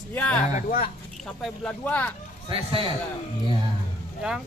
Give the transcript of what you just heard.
Iya. Dua. Sampai belah dua. Seset. Iya. Yang